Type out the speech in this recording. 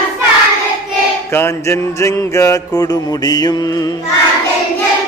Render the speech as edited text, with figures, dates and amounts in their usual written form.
Kanchenjunga കൊടുമുടിയും.